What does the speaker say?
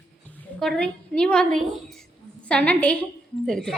ಕೊಡ್ರಿ, ನೀವು ಹೋಗ್ರಿ ಸಣ್ಣಂಟಿ.